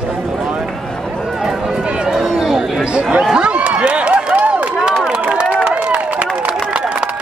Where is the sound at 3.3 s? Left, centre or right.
Right.